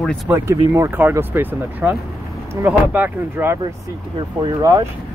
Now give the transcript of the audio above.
Split, give you more cargo space in the trunk. I'm gonna hop back in the driver's seat here for you, Raj.